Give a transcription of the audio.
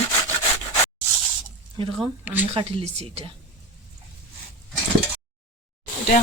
এরকম আমি কাটি লিছি এটা। এটা।